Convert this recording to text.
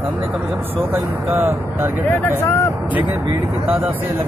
हमने कम से कम 100 का इनका टारगेट रखा है, लेकिन भीड़ की तादाद से।